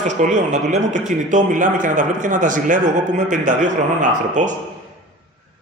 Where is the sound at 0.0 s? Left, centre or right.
Right.